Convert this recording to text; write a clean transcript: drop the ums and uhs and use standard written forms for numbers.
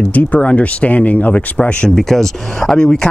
Deeper understanding of expression, because I mean, we